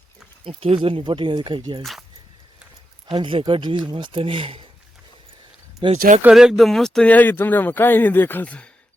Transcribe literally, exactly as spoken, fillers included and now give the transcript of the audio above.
ખેજૂરની પટ્ટી દેખાઈ ગઈ આવી. હાંડલે કઢવી મસ્ત નહીં ને ઝાકર એકદમ મસ્ત નહીં આવી, તમને આમાં કાંઈ નહીં દેખાતું.